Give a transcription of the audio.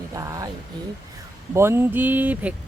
여기 먼디.